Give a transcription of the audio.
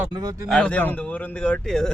ఆడిదే ముందు ఊరుంది కాబట్టి.